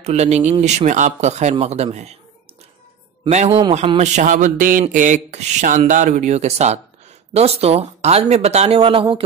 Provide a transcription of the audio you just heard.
To learning English में आपका खैर मकदम है। मैं हूं मोहम्मद शहाबुद्दीन एक शानदार वीडियो के साथ। दोस्तों, आज मैं बताने वाला हूं कि।